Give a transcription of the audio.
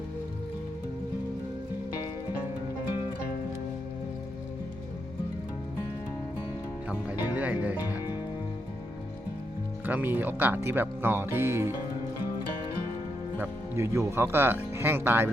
ทำไปเรื่อยๆเลยนะ ก็มีโอกาสที่แบบหน่อที่ แบบอยู่ๆเขาก็แห้งตายไป